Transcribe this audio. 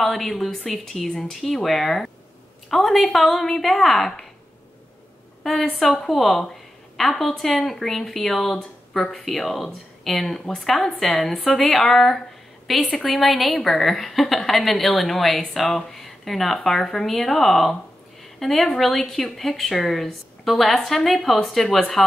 Quality loose leaf teas and teaware. Oh, and they follow me back. That is so cool. Appleton, Greenfield, Brookfield in Wisconsin. So they are basically my neighbor. I'm in Illinois, so they're not far from me at all. And they have really cute pictures. The last time they posted was